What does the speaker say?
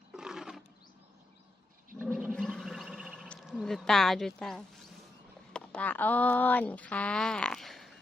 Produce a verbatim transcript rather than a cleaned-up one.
ดูตาดูตา ตาอ้อนค่ะ